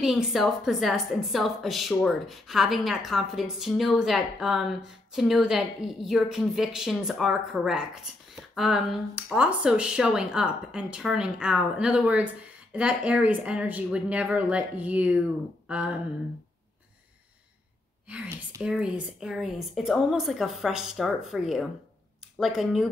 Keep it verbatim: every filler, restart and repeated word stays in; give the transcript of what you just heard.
Being self-possessed and self-assured, having that confidence to know that, um, to know that your convictions are correct. Um, also showing up and turning out. In other words, that Aries energy would never let you, um, Aries, Aries, Aries. It's almost like a fresh start for you, like a new